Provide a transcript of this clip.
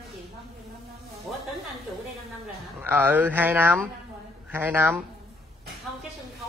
Ủa tính anh chủ đây 5 năm rồi hả? Ừ, 2 năm. 2 năm. Không, cái sân khấu.